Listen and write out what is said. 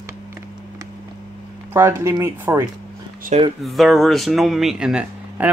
Proudly meat free. So there is no meat in it. And